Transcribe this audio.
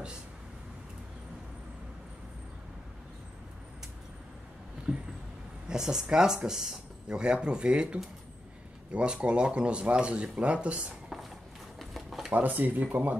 Essas cascas eu reaproveito, eu as coloco nos vasos de plantas para servir como